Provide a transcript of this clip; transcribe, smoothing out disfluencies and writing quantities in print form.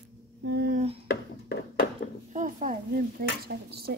5, 5, 6, 7, 6.